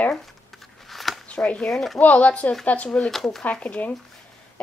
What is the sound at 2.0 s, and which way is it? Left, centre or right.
Speech, left.